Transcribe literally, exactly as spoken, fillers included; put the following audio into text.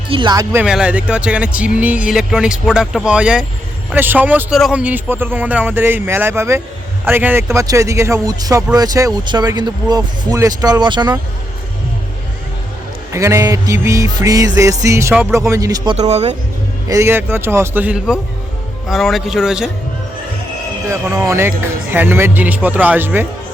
কি লাগবে মেলায় দেখতে পাচ্ছ, এখানে চিমনি, ইলেকট্রনিক্স প্রোডাক্টও পাওয়া যায়, মানে সমস্ত রকম জিনিসপত্র তোমাদের আমাদের এই মেলায় পাবে। আর এখানে দেখতে পাচ্ছ এদিকে সব উৎসব রয়েছে, উৎসবের কিন্তু পুরো ফুল স্টল বসানো। এখানে TV, fridge, AC সব রকমের জিনিসপত্র পাবে। এদিকে দেখতে পাচ্ছ হস্তশিল্প আর অনেক কিছু রয়েছে, কিন্তু এখনও অনেক হ্যান্ডমেড জিনিসপত্র আসবে।